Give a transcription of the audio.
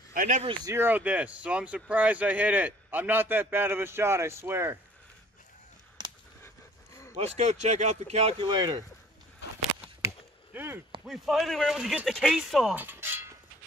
I never zeroed this, so I'm surprised I hit it. I'm not that bad of a shot, I swear. Let's go check out the calculator. Dude, we finally were able to get the case off.